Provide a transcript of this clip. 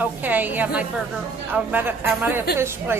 Okay, yeah, my burger. I'm at a fish place.